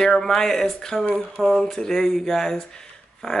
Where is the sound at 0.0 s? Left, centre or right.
Centre.